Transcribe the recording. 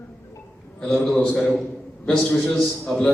എല്ലാവർക്കും നമസ്കാരം. Best wishes Abhilash.